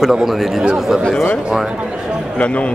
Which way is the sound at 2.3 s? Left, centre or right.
Left.